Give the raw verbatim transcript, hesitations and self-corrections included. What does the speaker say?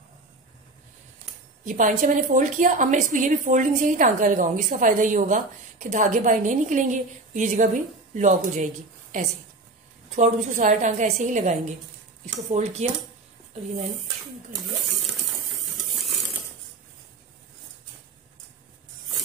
ये पांचा मैंने फोल्ड किया। अब मैं इसको ये भी फोल्डिंग से ही टांका लगाऊंगी। इसका फायदा ये होगा कि धागे बाहर नहीं निकलेंगे, ये जगह भी लॉक हो जाएगी। ऐसे थ्रू आउट इसको सारा टांका ऐसे ही लगाएंगे। इसको फोल्ड किया और ये मैंने शुरू कर दिया।